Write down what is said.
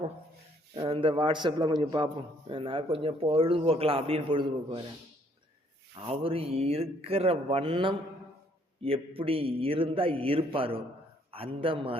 இந்த வாட்ஸ்அப்பில் கொஞ்சம் பார்ப்போம், நான் கொஞ்சம் பொழுதுபோக்கலாம் அப்படின்னு பொழுதுபோக்குவார். அவர் இருக்கிற வண்ணம் எப்படி இருந்தால் இருப்பாரோ அந்த மாதிரி.